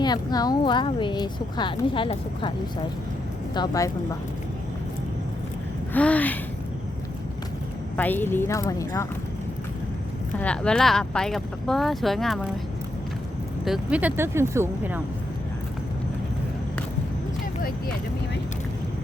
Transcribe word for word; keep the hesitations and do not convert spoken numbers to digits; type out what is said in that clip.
งียบเหงาว้าเวสุขะนี่ใช่แหละสุขะอยู่ไส ต่อไปพุ่นบ่ เฮ้ย ไปอีหลีเนาะมื้อนี้เนาะ เอาละเวลาไปกับบ่สวยงามมากเลย ตึกมีแต่ตึกสูงๆพี่น้อง ไม่ใช่เบอร์เดียจะมีไหม